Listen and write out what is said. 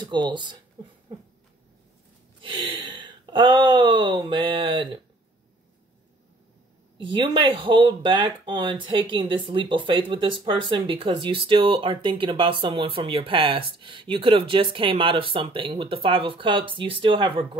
Oh, man. You may hold back on taking this leap of faith with this person because you still are thinking about someone from your past. You could have just came out of something. With the Five of Cups, you still have regret.